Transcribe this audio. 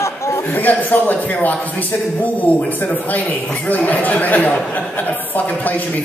We got in trouble at K-Rock because we said woo-woo instead of Heine. It's really edgy radio. That fucking place should be.